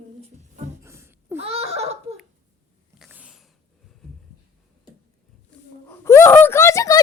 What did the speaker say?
Aa, Hu, kaç.